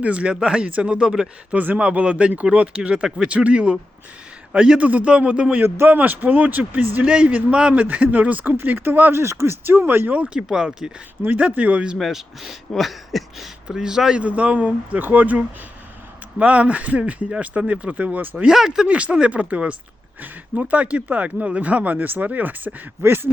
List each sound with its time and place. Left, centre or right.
0.0 s speech: right
1.5 s speech: right
5.6 s speech: right
5.9 s speech: right
7.0 s speech: centre
9.1 s speech: right
10.1 s speech: right
11.3 s speech: right
11.9 s speech: centre
13.7 s speech: centre
14.2 s speech: right
18.4 s speech: centre; by 22.7 s right
23.0 s speech: right